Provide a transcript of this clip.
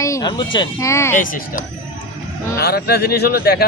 এখন বুঝছেন? হ্যাঁ। এই সিস্টেম। আর একটা জিনিস হলো দেখা।